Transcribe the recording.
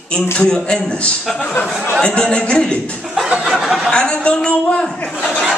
Into your anus. And then I grill it. And I don't know why.